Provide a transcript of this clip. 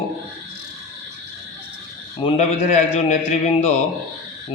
মুন্ডা বিদ্রোহের একজন নেতৃবৃন্দ।